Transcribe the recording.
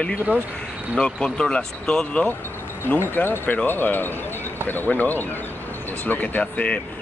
Peligros, no controlas todo nunca, pero bueno, es lo que te hace.